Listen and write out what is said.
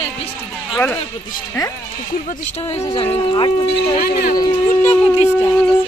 হ্যাঁ, পুকুর প্রতিষ্ঠা হয়েছে জানি, ঘাট প্রতিষ্ঠা হয়েছে। পুকুরটা প্রতিষ্ঠা।